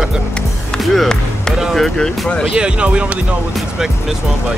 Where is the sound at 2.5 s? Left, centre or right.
Centre.